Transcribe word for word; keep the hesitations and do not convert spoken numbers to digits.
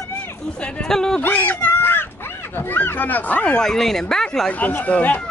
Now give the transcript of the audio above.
Who said that? That little girl. I don't like leaning back like this though.